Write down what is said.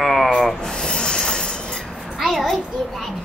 I always do that.